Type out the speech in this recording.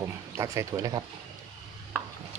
ผมตักใส่ถ้วยเลยครับ